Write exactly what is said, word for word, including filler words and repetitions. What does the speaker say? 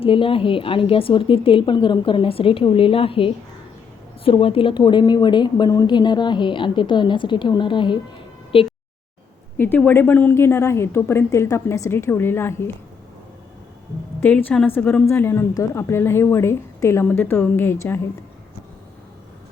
घेतलेलं आहे आणि गॅसवरती तेल पण गरम करण्यासाठी ठेवलेलं आहे. सुरुवातीला थोडे मी वडे बनवून घेणार आहे आणि ते तळण्यासाठी ठेवणार आहे. एक इथे वडे बनवून घेणार आहे तोपर्यंत तेल तापण्यासाठी ठेवलेलं आहे. तेल छान असं गरम झाल्यानंतर आपल्याला हे वडे तेलामध्ये तळून घ्यायचे आहेत.